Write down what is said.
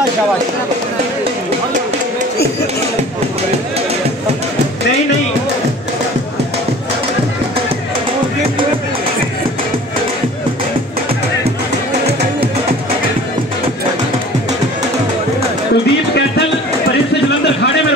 शाबाश। नहीं, नहीं। कुलदीप कैथल, प्रिंस जलंधर अखाड़े में।